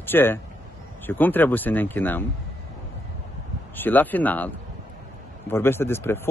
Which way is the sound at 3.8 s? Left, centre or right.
Centre.